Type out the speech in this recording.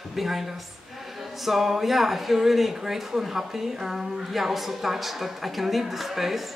Behind us. So yeah, I feel really grateful and happy. Yeah, also touched that I can leave this space.